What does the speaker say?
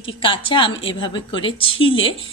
কাঁচা আম এভাবে করে ছিলে।